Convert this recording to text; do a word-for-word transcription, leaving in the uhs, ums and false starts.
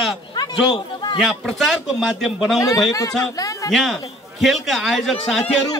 जो यहाँ प्रचारको माध्यम बनाउनु भएको छ, यहाँ खेलका आयोजक साथीहरू।